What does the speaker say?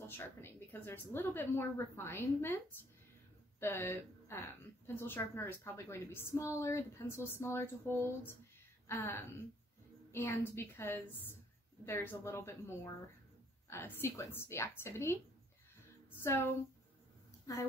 Sharpening, because there's a little bit more refinement. The pencil sharpener is probably going to be smaller, the pencil's smaller to hold, and because there's a little bit more sequence to the activity. So I